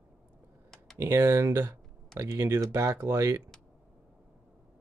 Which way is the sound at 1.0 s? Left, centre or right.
Right.